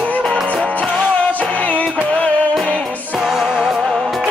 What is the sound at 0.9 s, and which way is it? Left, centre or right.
Music, left.